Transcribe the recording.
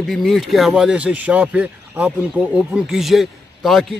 भी मीट के हवाले से शॉप है, आप उनको ओपन कीजिए ताकि।